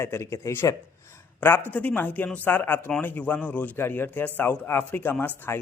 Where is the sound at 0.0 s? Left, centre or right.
Left.